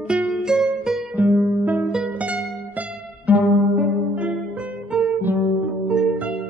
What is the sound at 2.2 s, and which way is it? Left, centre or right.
Music, right.